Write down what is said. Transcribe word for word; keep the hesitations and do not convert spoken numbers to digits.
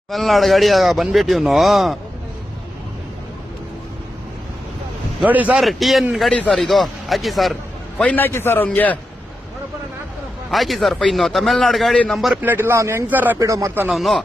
ತಮಿಳ್ನಾಡು ಗಾಡಿ ಬಂದ್ಬಿಟ್ಟು ಇವನು ನೋಡಿ sir, T N ಗಾಡಿ ಸರ್ ಇದು. ಹಾಕಿ ಸರ್, ಫೈನ್ ಹಾಕಿ ಸರ್ ಅವ್ನ್ಗೆ. ಹಾಕಿ ಸರ್ ಫೈನ್. ತಮಿಳ್ನಾಡು ಗಾಡಿ, ನಂಬರ್ ಪ್ಲೇಟ್ ಇಲ್ಲ, ಅವ್ನು ಹೆಂಗ್ ಸರ್ ರಾಪಿಡೋ ಮಾಡ್ತಾನ ಅವನು?